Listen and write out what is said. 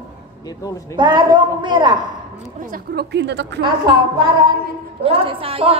Barong Merah asal Paran Leksono.